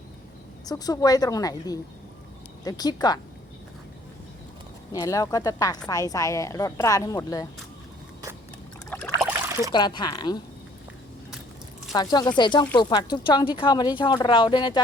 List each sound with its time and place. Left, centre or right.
0.6 s a woman's voice: centre
4.9 s a woman's voice: centre
8.9 s a sound: centre
9.7 s a woman's voice: centre
11.9 s a woman's voice: centre